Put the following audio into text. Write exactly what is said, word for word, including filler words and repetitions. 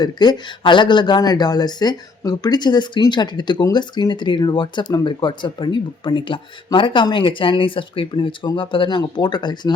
இருக்குது. அழகழகான டாலர்ஸு. உங்களுக்கு பிடிச்சதை ஸ்க்ரீன்ஷாட் எடுத்துக்கோங்க. ஸ்க்ரீனை தெரியுற என்னோட வாட்ஸ்அப் நம்பருக்கு வாட்ஸ்அப் பண்ணி புக் பண்ணிக்கலாம். மறக்காமல் எங்கள் சேனலையும் சப்ஸ்கிரைப் பண்ணி வச்சுக்கோங்க. அப்போ தான் நாங்கள் போடுற கலெக்ஷன்.